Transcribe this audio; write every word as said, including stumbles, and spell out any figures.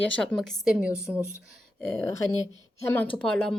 Yaşatmak istemiyorsunuz. Ee, hani hemen toparlanma.